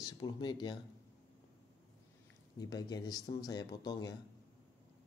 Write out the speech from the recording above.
10 menit ya. Di bagian sistem saya potong ya.